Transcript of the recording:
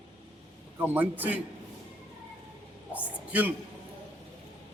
ఒక మంచి స్కిల్.